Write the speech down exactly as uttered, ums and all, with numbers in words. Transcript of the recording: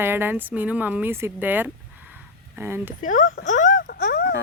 And Meenu mummy sit there and.